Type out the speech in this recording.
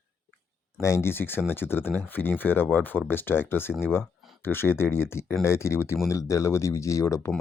96 എന്ന ചിത്രത്തിന് Filmfare Award for Best Actress എന്നിവ തൃഷയെ തേടിയെത്തി. 2023-ൽ ദളപതി വിജയിയോടൊപ്പം.